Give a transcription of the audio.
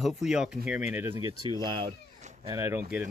Hopefully y'all can hear me and it doesn't get too loud and I don't get in.